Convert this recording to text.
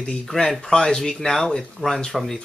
The Grand Prize Week now, it runs from the